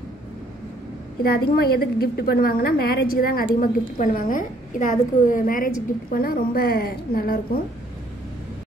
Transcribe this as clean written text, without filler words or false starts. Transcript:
இது அதிகமாக எதுக்கு கிஃப்ட் பண்ணுவாங்கன்னா மேரேஜுக்கு தாங்க அதிகமாக கிஃப்ட் பண்ணுவாங்க. இது அதுக்கு மேரேஜுக்கு கிஃப்ட் பண்ணால் ரொம்ப நல்லாயிருக்கும்.